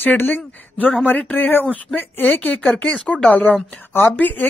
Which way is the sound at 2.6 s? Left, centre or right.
Left.